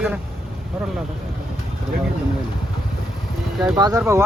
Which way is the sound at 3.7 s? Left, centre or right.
Centre.